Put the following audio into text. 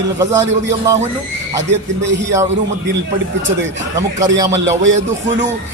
ഗസാലി റളിയല്ലാഹു അൻഹു അദ്ദേഹത്തിന്റെ ഇഹ്യാ ഉലൂമുദ്ദീനിൽ പഠിപ്പിച്ചത് നമുക്കറിയാമല്ലോ. വയദ്ഖുലു